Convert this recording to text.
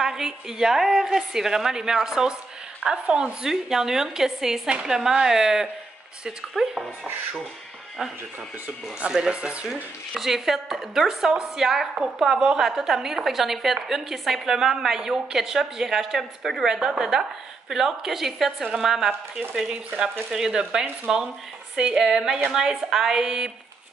Hier, c'est vraiment les meilleures sauces à fondue. Il y en a une que c'est simplement... C'est-tu coupé? Oh, c'est chaud. Ah. J'ai trempé ça pour brasser. Ah ben là, c'est sûr. J'ai fait deux sauces hier pour pas avoir à tout amener. Là. Fait que j'en ai fait une qui est simplement mayo ketchup. J'ai rajouté un petit peu de Red Hot dedans. Puis l'autre que j'ai faite, c'est vraiment ma préférée. C'est la préférée de ben du monde. C'est mayonnaise ail.